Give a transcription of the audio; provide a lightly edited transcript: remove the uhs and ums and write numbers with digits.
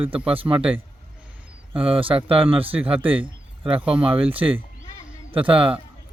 તપાસ માટે સાગથળા નર્સરી ખાતે રાખવામાં આવેલ છે તથા.